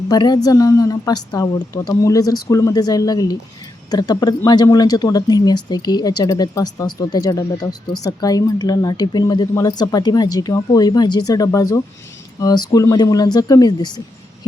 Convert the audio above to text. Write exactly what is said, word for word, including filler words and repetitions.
बऱ्याच जणांना ना पास्ता आवडतो. आता मुलं जर स्कूलमध्ये जायला लागली तर आता परत माझ्या मुलांच्या तोंडात नेहमी असते की याच्या डब्यात पास्ता असतो, त्याच्या डब्यात असतो. सकाळी म्हटलं ना टिफिनमध्ये तुम्हाला चपाती भाजी किंवा पोळी भाजीचा डबा जो स्कूलमध्ये मुलांचा कमीच दिसेल.